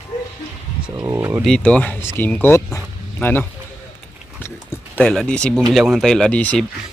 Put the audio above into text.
So dito, skim coat, ano, tile adhesive, bumili ako ng tile adhesive.